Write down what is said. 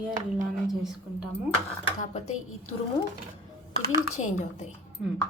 ఇలానే చేసుకుంటాము, కాకపోతే ఈ తురుము ఇవి చేంజ్ అవుతాయి.